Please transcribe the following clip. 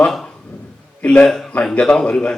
இல்லை, நான் இங்கே தான் வருவேன்.